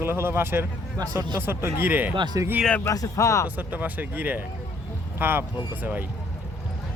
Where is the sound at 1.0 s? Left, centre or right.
Right.